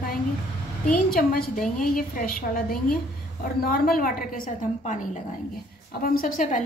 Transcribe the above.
लगाएंगे। 3 चम्मच दही है, ये फ्रेश वाला दही है, और नॉर्मल वाटर के साथ हम पानी लगाएंगे। अब हम सबसे पहले